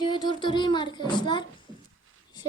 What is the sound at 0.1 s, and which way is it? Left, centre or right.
Speech, centre.